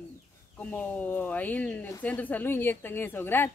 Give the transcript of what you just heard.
Como ahí en el centro de salud inyectan eso gratis.